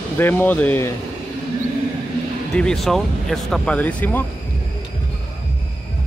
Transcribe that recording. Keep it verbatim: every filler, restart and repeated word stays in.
Demo de D B Zone, eso está padrísimo.